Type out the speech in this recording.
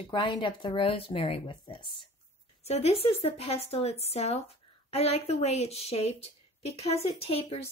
Grind up the rosemary with this. So this is the pestle itself. I like the way it's shaped because it tapers.